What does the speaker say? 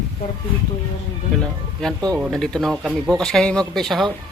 Carpinto yung Yan po, oh, nandito na ho kami. Bukas kami mag-umpisa ho.